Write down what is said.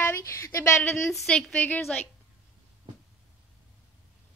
They're better than stick figures. Like.